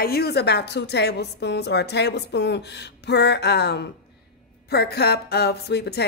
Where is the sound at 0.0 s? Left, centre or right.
Left.